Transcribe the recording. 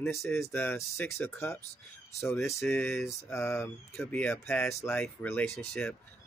This is the Six of Cups. So this is could be a past life relationship.